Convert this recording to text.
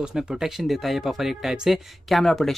उसमें प्रोटेक्शन देता है ये पफर एक टाइप से कैमरा प्रोटेक्शन।